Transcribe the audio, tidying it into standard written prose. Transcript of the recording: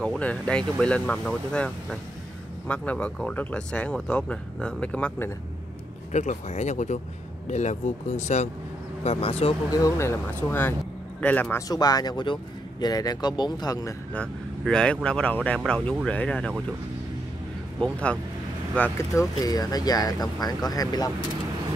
Củ này đang chuẩn bị lên mầm rồi cô chú thấy không? Này, mắt nó vẫn còn rất là sáng và tốt nè. Đó, mấy cái mắt này nè rất là khỏe nha cô chú. Đây là vua Cương Sơn và mã số của cái hướng này là mã số 2. Đây là mã số 3 nha cô chú. Giờ này đang có 4 thân nè, đó. Rễ cũng đã bắt đầu đang bắt đầu nhú rễ ra rồi cô chú. 4 thân và kích thước thì nó dài tầm khoảng có 25.